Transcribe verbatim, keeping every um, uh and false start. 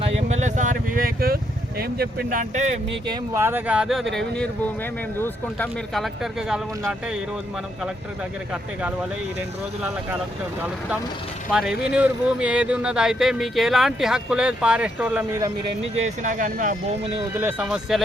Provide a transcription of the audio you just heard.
MLA sir Vivek ఏం చెప్పిండంటే, మీకేం బాధ కాదు, అది రెవెన్యూ భూమే, మేము చూసుకుంటాం, మీరు కలెక్టర్కి కలవండి అంటే ఈరోజు మనం కలెక్టర్ దగ్గరికి అత్తే కలవాలి. ఈ రెండు రోజులలో కలెక్టర్ కలుస్తాం. మా రెవెన్యూ భూమి ఏది ఉన్నది అయితే మీకు ఎలాంటి హక్కు లేదు ఫారెస్ట్ వాళ్ళ మీద. మీరు ఎన్ని చేసినా కానీ మా భూమిని వదిలే సమస్య.